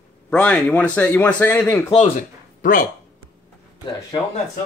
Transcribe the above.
Brian, you want to say anything in closing, bro? Yeah, show him that.